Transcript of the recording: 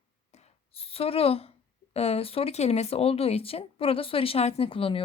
Soru kelimesi olduğu için burada soru işaretini kullanıyoruz.